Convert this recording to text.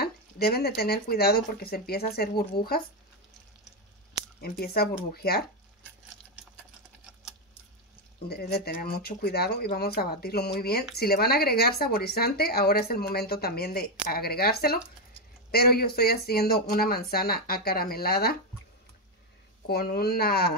Deben de tener cuidado porque se empieza a hacer burbujas. Empieza a burbujear. Deben de tener mucho cuidado y vamos a batirlo muy bien. Si le van a agregar saborizante, ahora es el momento también de agregárselo. Pero yo estoy haciendo una manzana acaramelada con una